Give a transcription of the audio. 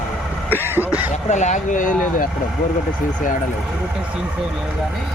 ఎక్కడ లాగ్ లేదు, ఎక్కడ బోర్ కొట్టే సీన్స్ ఆడలేదు. కొట్టే సీన్స్ ఏం లేవు కానీ.